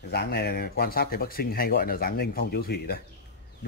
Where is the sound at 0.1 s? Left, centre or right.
Left.